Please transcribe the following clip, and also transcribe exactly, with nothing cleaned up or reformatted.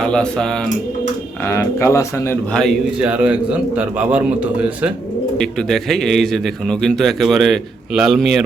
কালাসান আর কালাসানের ভাই ওই যে আরো একজন, তার বাবার মতো হয়েছে। একটু দেখাই, এই যে দেখুন, ও কিন্তু একেবারে লাল মিয়ার।